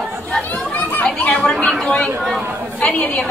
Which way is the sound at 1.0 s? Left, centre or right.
Left.